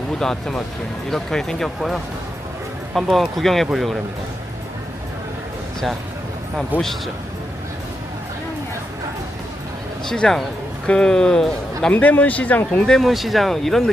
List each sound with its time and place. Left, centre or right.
0.2 s speech: centre
6.7 s a man's voice: right
10.1 s speech: centre
11.9 s speech: left
12.9 s speech: centre